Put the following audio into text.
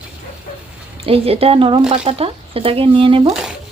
এই যেটা নরম পাতাটা সেটাকে নিয়ে নেব।